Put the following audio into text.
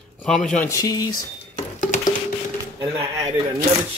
Parmesan cheese. And then I added another